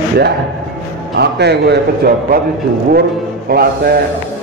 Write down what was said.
Ya. Oke, gue pejabat dhuwur kelasnya.